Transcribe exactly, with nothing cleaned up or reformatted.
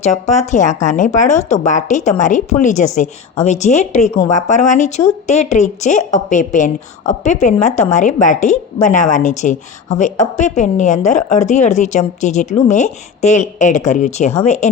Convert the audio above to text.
ચપ્પાથી આંકા નહીં પાડો તો બાટી તમારી ફૂલી જશે. હવે જે ટ્રીક હું વાપરવાની છું તે ટ્રીક છે અપ્પે પેન. અપ્પે પેનમાં તમારે બાટી બનાવવાની છે. હવે અપ્પે પેનની અંદર અડધી અડધી ચમચી જેટલું મેં તેલ એડ કર્યું છે. હવે.